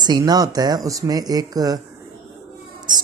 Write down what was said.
सीना होता है उसमें एक।